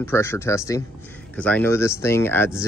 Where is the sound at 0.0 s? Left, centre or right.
Centre.